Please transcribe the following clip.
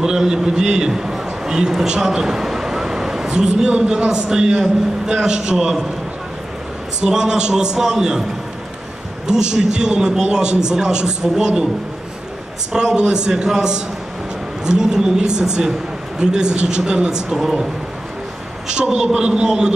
Буремні події і їх початок, зрозумілим для нас стає те, що слова нашого славня «душу й тіло ми положимо за нашу свободу» справдилися якраз в лютому місяці 2014 року. Що було передумовами?